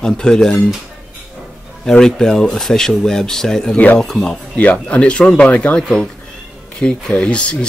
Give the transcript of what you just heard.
And put in Eric Bell official website, it'll all come up. Yeah, and it's run by a guy called Kike. He's